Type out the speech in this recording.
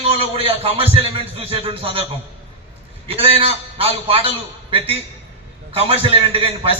కూడా commercial elements చూసేటువంటి సందర్భం. ఏదైనా నాలుగు పాటలు పెట్టి కమర్షియల్ ఎలిమెంట్గా ఇన్ని పైసలు.